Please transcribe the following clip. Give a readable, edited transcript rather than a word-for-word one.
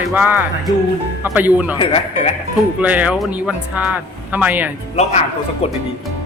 ว่า ยูน เอาประยูนเหรอ เห็นไหมเห็นไหม ถูกแล้ววันนี้วันชาติทำไมอ่ะ ลองอ่านตัวสะกดดี